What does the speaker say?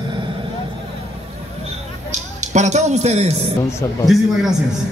Para todos ustedes. Muchísimas gracias.